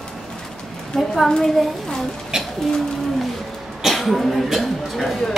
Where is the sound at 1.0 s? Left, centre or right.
Centre.